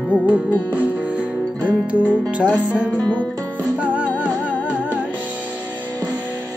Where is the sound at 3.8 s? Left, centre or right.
Centre.